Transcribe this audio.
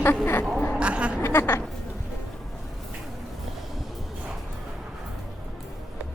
아하.